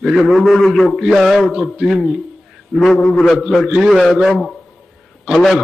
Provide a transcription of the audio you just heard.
लेकिन उन्होंने जो किया है वो तो तीन लोगों की रचना की है, एकदम अलग।